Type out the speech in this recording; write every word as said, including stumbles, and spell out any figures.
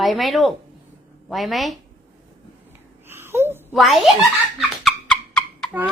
ไหวไหมลูก ไหวไหม ไหว